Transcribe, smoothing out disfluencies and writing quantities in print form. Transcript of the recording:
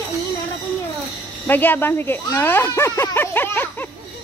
Ini Nara punya. Bagi abang sikit. No.